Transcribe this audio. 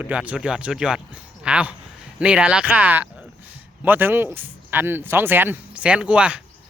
สุดยอด สุดยอด สุดยอด เอา นี่แหละราคาบ่ถึงอัน 200,000 แสนกว่า